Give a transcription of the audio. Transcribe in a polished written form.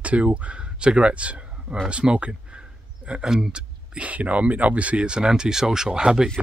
to cigarettes, smoking. And, you know, I mean, obviously it's an antisocial habit, you